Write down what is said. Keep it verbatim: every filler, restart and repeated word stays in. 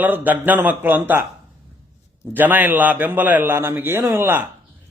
ದಡ್ಡನ ಮಕ್ಕಳು ಅಂತ. ಜನ ಇಲ್ಲ, ಬೆಂಬಲ ಇಲ್ಲ, ನಮಗೇನೂ ಇಲ್ಲ.